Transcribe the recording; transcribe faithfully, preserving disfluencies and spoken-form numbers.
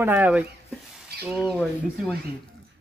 आया भाई। ओ भाई दूसरी कौन सी?